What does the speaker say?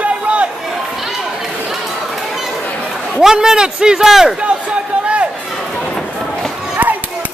Right. 1 minute, Caesar. Go, circle it.